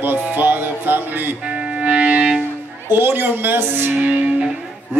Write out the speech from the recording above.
About father, family. Own your mess.